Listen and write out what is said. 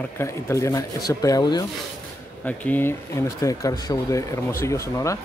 Marca italiana SP Audio, aquí en este car show de Hermosillo, Sonora.